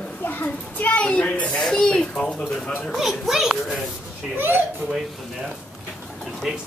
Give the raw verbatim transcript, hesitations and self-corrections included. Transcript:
You have When ready to hatch, they call to their mother from inside Wait, wait. their egg. She backed away from the nest and takes.